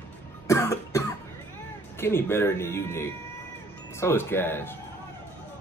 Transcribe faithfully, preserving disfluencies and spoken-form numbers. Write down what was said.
Kenny better than you, Nick. So is Cash.